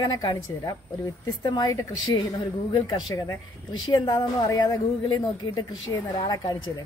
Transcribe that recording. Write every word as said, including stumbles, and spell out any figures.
കാണിച്ചു തരാം. ഒരു വ്യത്യസ്തമായിട്ട് കൃഷി ചെയ്യുന്ന ഒരു ഗൂഗിൾ കർഷകനെ, കൃഷി എന്താണെന്നൊന്നും അറിയാതെ ഗൂഗിളിൽ നോക്കിയിട്ട് കൃഷി ചെയ്യുന്ന ഒരാളെ കാണിച്ചു തരാം.